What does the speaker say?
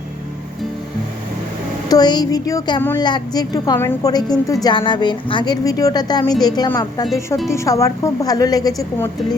তো এই ভিডিও কেমন লাগছে একটু কমেন্ট করে কিন্তু জানাবেন। আগের ভিডিওটাতে আমি দেখলাম আপনাদের সত্যি সবার খুব ভালো লেগেছে কুমোরটুলি।